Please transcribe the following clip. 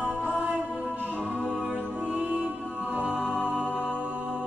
I would surely know.